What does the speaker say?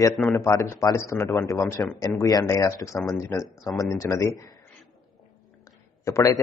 వియత్నాంని పాలిస్తున్నటువంటి వంశం ఎన్గుయాన్ డైనాసిటీకి సంబంధించినది. ఎప్పుడైతే